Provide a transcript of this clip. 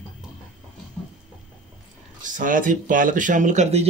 साथ ही पालक शामिल कर दीजिए।